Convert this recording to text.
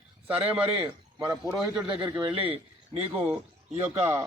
సరే మరి మన పురోహితుడి దగ్గరికి వెళ్ళి నీకు ఈ యొక్క